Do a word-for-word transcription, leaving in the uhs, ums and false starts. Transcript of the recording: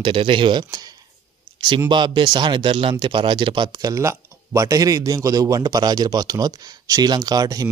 එරෙහිව සිම්බාබ්වේ සහ නෙදර්ලන්තය පරාජයට පත් කරලා බටහිර ඉදියන් කොදෙව්වන්ට පරාජයට පත් වුණොත් ශ්‍රී ලංකාවට හිමි.